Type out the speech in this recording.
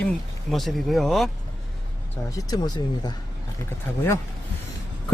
모습이고요. 자, 시트 모습입니다. 자, 깨끗하고요.